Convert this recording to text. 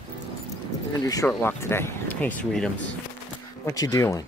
We're gonna do a short walk today. Hey, sweetums. What you doing?